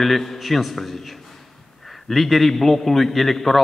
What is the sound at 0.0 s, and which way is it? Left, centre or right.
A man's voice, centre.